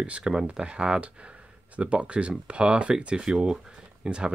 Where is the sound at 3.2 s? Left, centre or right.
Centre.